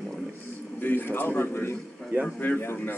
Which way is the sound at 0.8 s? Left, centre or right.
Left.